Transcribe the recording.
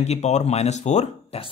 की power -4 Tesla.